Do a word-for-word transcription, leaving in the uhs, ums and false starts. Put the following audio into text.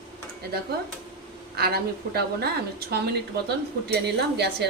এ দেখো, আর আমি ফুটাবো না, আমি ছ মিনিট মতন ফুটিয়ে নিলাম গ্যাসের।